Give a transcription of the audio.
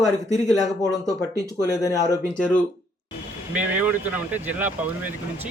వారికి తిరిగి లేకపోవడంతో పట్టించుకోలేదని ఆరోపించారు. మేమేమడుగుతున్నామంటే జిల్లా పౌరవేదిక నుంచి